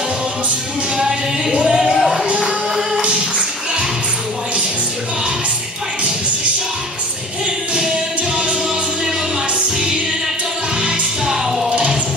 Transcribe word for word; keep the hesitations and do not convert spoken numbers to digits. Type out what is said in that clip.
Want to ride anywhere I like. I say black, I say white, I say bar, I say bite, I say shark, I say Hitman. Jaws was never my scene, and I don't like Star Wars.